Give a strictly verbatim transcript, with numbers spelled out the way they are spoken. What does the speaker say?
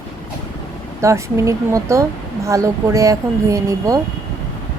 দশ মিনিট মতো ভালো করে এখন ধুয়ে নিব।